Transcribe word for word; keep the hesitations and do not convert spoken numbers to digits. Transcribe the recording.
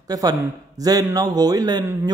Cái phần rên nó gối lên nhôm.